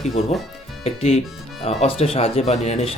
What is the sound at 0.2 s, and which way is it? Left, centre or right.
Speech, left.